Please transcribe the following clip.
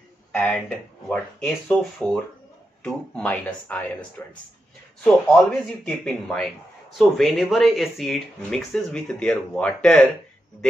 and what SO4 2 minus ion, students. So always you keep in mind, so whenever a acid mixes with their water,